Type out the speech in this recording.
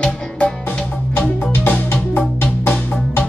(no speech)